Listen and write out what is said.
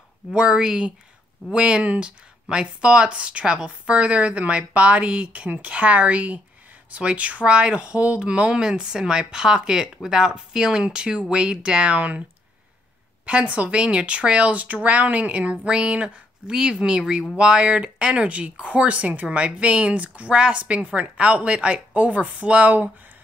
Worry, wind, my thoughts travel further than my body can carry. So I try to hold moments in my pocket without feeling too weighed down. Pennsylvania trails drowning in rain leave me rewired, energy coursing through my veins, grasping for an outlet I overflow.